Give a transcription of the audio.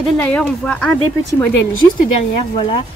D'ailleurs, on voit un des petits modèles juste derrière, voilà.